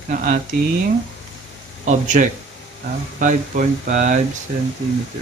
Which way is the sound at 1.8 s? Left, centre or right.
Right.